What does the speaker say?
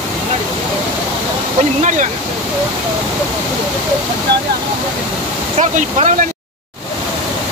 கொஞ்சம் முன்னாடி வாங்க சார், கொஞ்சம் பரவாயில்ல.